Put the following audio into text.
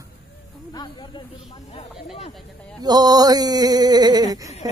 Yoi.